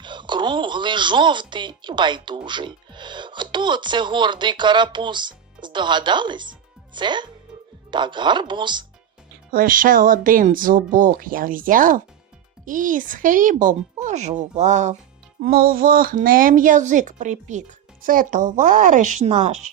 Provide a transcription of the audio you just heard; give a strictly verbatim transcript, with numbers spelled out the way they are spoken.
Круглий, жовтий і байдужий. Хто це гордий карапуз? Здогадались? Це так, гарбуз. Лише один зубок я взяв і з хлібом пожував. Мов вогнем язик припік. Це товариш наш.